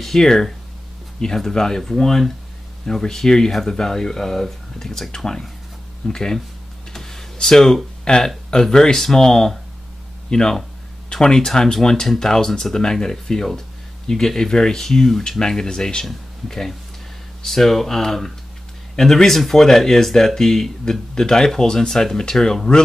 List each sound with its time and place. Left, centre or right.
0.0 s speech: centre
6.9 s a sound: centre
7.3 s speech: centre